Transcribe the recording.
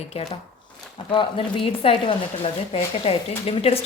കേട്ടോ. അപ്പോൾ ഇതിൽ ബീഡ്സ് ആയിട്ട് വന്നിട്ടുള്ളത് പാക്കറ്റായിട്ട് ലിമിറ്റഡ്.